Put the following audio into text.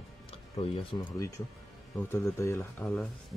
Rodillazo mejor dicho. Me gusta el detalle de las alas.